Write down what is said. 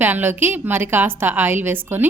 ప్యాన్లోకి మరి కాస్త ఆయిల్ వేసుకొని.